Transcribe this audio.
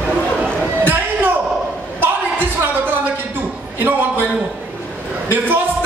Then you know all the things when I go tell am make he do, he no want do anymore. The first.